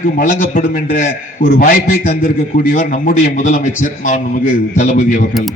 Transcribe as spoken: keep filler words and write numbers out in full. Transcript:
வழங்கப்படும் என்ற ஒரு வாய்ப்பை தந்திருக்கக்கூடியவர் நம்முடைய முதலமைச்சர் மாண்புமிகு தளபதி அவர்கள்.